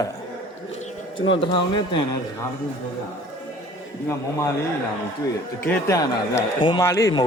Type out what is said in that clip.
ကျွန်တော်1000နဲ့တန်တဲ့စကားတစ်ခုပြောပြဒီမှာမမလေးလာလို့တွေ့တယ်တကယ်တန်တာဗျ။ မွန်မာလေးမဟုတ်။